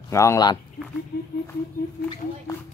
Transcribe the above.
Ngon lành.